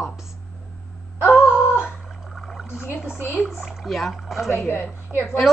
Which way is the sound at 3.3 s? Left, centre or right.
Centre.